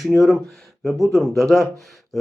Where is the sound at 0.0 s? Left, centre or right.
Centre.